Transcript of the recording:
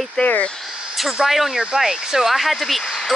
Right there to ride on your bike. So I had to be